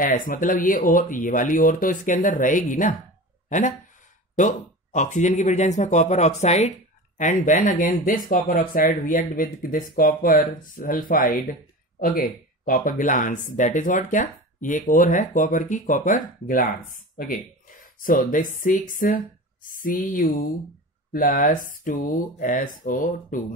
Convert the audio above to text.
S, मतलब ये और ये वाली और तो इसके अंदर रहेगी ना, है ना। तो ऑक्सीजन की प्रेजेंस में copper oxide, and when again this copper oxide react with this copper sulphide, okay, copper glance, that is what, क्या ये एक और है कॉपर की, copper glance. Okay, so this 6 Cu plus 2 SO2।